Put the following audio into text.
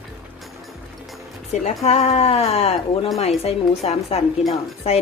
เสร็จแล้วค่ะ โอ้หน่อไม้ใส่หมูสามสันพี่น้องใส่